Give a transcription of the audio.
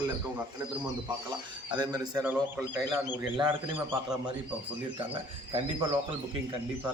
இருக்கவங்க அத்தனை பேரும் வந்து பார்க்கலாம். அதே மாதிரி சேலம் லோக்கல், தைலானூர் எல்லா இடத்துலையுமே பார்க்குற மாதிரி இப்போ சொல்லியிருக்காங்க. கண்டிப்பாக லோக்கல் புக்கிங் கண்டிப்பாக.